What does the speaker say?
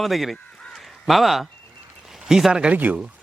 നിൽക്കണേ. മാമ, ഈ സാധനം കഴിക്കൂ.